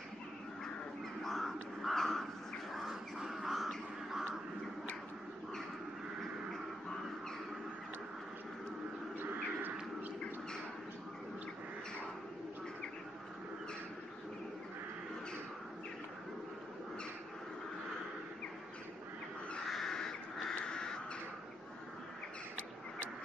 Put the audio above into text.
(no speech)